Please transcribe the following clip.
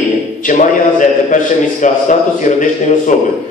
Чи має газета «Перша міська» статус юридичної особи?